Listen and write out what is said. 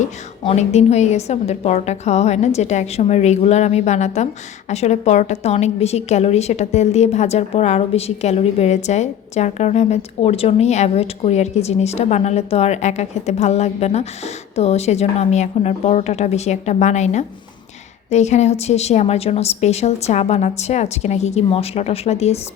অনেক দিন হয়ে গেছে আমাদের পরোটা খাওয়া হয় না, যেটা একসময় রেগুলার আমি বানাতাম। আসলে পরোটাতে অনেক বেশি ক্যালোরি, সেটা তেল দিয়ে ভাজার পর আরও বেশি ক্যালোরি বেড়ে যায়, যার কারণে আমি ওর জন্যই অ্যাভয়েড করি আর কি। জিনিসটা বানালে তো আর একা খেতে ভাল লাগবে না, তো সেজন্য আমি এখন আর পরোটাটা বেশি একটা বানাই না। তো এখানে হচ্ছে সে আমার জন্য স্পেশাল চা বানাচ্ছে। আজকে নাকি কি মশলা টশলা দিয়ে।